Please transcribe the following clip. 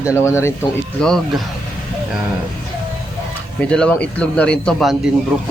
Dalawa na rin tong itlog. Yan. May dalawang itlog na rin to, Vandenbroek.